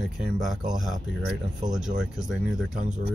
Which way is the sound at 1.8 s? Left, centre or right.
Centre.